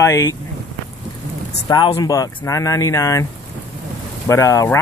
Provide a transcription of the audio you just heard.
It's $1,000, $999. But